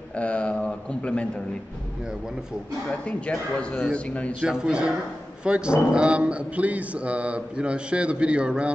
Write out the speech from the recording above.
Complementarily. Yeah, wonderful. So I think Jeff was signaling Jeff something. Was folks, please, share the video around.